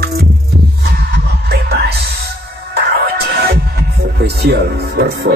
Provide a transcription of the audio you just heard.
Bebas Project. Special perform.